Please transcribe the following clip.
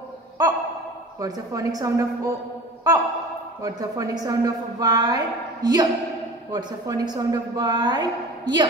O. What's the phonic sound of O? O. What's the phonic sound of Y? Y. What's the phonic sound of Y? Y.